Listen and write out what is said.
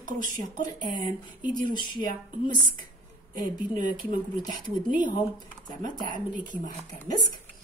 يقروا شوية قران، يديروا شوية مسك بين كيما نقولوا تحت ودنيهم، زعما تعملي كيما هكا مسك.